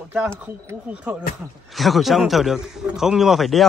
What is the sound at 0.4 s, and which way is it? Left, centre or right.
A man's voice, centre.